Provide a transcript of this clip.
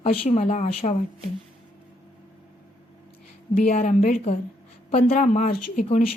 अशी मला आशा वाटते. B. R. Ambedkar, 15 March 1900.